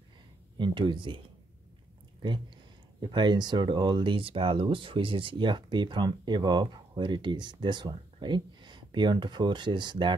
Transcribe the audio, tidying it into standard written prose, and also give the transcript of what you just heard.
into G. Okay, if I insert all these values, which is FB from above, where it is this one, right? Beyond force is that.